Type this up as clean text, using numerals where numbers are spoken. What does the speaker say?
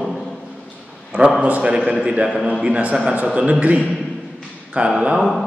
Rabbmu sekali-kali tidak akan membinasakan suatu negeri kalau